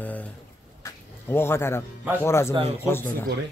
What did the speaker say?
Voha taraf, Xorazm, Hojidodan.